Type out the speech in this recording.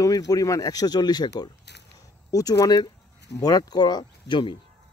জমির পরিমাণ 140 একর, উঁচু মানের ভরাট করা জমি।